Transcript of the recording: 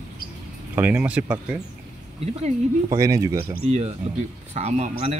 Kalau ini masih pakai? Ini pakai ini. Pakai ini juga sama. Iya, lebih sama. Makanya.